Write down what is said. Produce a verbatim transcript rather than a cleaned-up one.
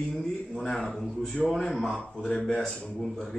Quindi non è una conclusione, ma potrebbe essere un punto d'arrivo.